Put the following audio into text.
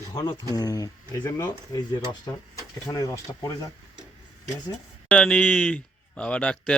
ঘন থাকে, এই জন্য এই যে রসটা, এখানে রসটা পড়ে যাক, ঠিক আছে। রানী বাবা ডাকতে।